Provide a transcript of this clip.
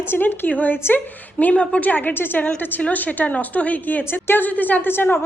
চিনেন কি হয়েছে, মিম আপুর যে আগের যে চ্যানেলটা ছিল সেটা নষ্ট হয়ে গিয়েছে। কেউ যদি জানতে চান।